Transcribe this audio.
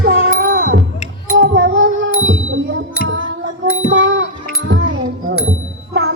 ก็เพราะว่าเราเตรียมงานแล้วก็มากมาย เออ ตาม